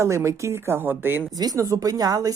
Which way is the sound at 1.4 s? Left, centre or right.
Right.